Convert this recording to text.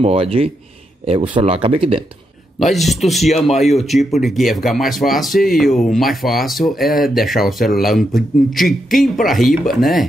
Mod, o celular cabe aqui dentro. Nós estuciamos aí o tipo de que ia ficar mais fácil, e o mais fácil é deixar o celular um tiquinho para riba, né?